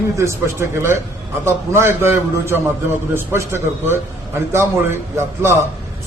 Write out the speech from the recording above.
मी ते स्पष्ट केलंय. आता पुन्हा एकदा या व्हिडिओच्या माध्यमातून हे स्पष्ट करतोय आणि त्यामुळे यातला.